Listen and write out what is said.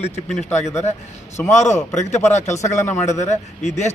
Chief minister ಆಗಿದ್ದಾರೆ. ಸುಮಾರು ಪ್ರಗತಿಪರ ಕೆಲಸಗಳನ್ನು ಮಾಡಿದ್ದಾರೆ. ಈ ದೇಶ.